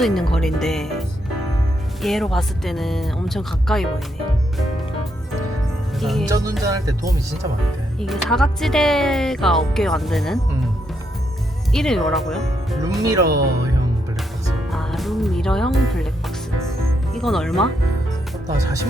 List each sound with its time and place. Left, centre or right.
0.0 s speech: centre
6.0 s music: centre
6.2 s speech: centre
7.9 s speech: centre
11.7 s speech: centre
13.0 s speech: centre
14.7 s music: centre
17.2 s speech: centre
18.4 s speech: centre